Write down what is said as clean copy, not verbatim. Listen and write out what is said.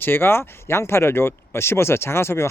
제가 양파를 심어서 자가소비.